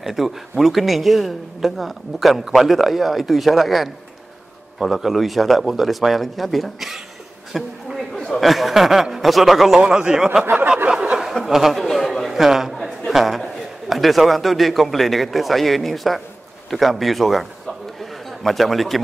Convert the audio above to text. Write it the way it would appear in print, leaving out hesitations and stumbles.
Itu bulu kening je dengar, bukan kepala tak payah. Itu isyarat kan. Kalau isyarat pun tak ada semayang lagi, habislah. Sadaqallahul azim. Ada seorang tu dia komplain, dia kata saya ni ustaz tukang abuse orang. Macam Maliki.